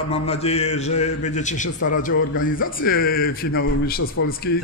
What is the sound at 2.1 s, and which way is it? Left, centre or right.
Speech, left.